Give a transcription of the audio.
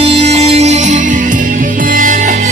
(no speech)